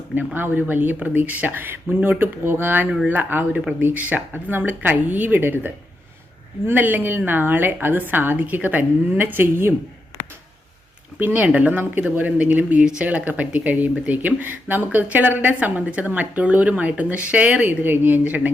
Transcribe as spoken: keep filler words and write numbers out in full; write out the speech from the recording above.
ആ ഒരു വലിയ പ്രതീക്ഷ, മുന്നോട്ട് പോകാനുള്ള ആ ഒരു പ്രതീക്ഷ, അത് നമ്മൾ കൈവിടരുത്. ഇന്നല്ലെങ്കിൽ നാളെ അത് സാധിക്കുക തന്നെ ചെയ്യും. പിന്നെ ഉണ്ടല്ലോ, നമുക്കിതുപോലെ എന്തെങ്കിലും വീഴ്ചകളൊക്കെ പറ്റി കഴിയുമ്പോഴത്തേക്കും നമുക്ക് ചിലരുടെ സംബന്ധിച്ചത് മറ്റുള്ളവരുമായിട്ടൊന്ന് ഷെയർ ചെയ്ത് കഴിഞ്ഞ് കഴിഞ്ഞിട്ടുണ്ടെങ്കിൽ.